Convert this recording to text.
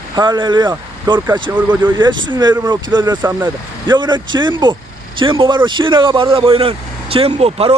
할렐루야. 거룩하신 우리 구주 예수님의 이름으로 기도드렸사옵나이다. 여기는 진부 바로 시내가 바라다 보이는 진부 바로.